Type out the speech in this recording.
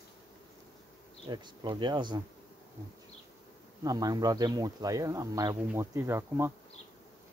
Explodează. Deci, n-am mai umblat de mult la el, n-am mai avut motive acum.